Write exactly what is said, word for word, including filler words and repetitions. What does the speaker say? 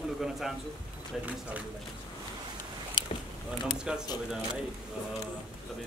अनुरोध गर्न चाहन्छु दिनेश रावलज्यूलाई। नमस्कार सबैजनालाई। तपाईँ।